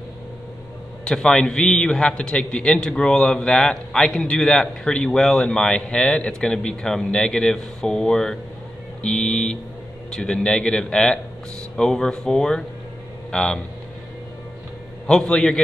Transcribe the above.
To find v, you have to take the integral of that. I can do that pretty well in my head. It's going to become negative 4e to the negative x over 4. Hopefully you're getting